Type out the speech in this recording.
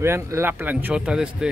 Vean la planchota de este